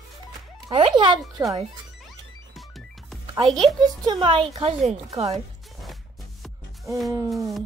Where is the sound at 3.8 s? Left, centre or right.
Centre.